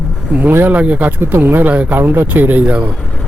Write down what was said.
মজা লাগে কাজ করতে, মজা লাগে, কারণটা হচ্ছে এটাই। দেখো।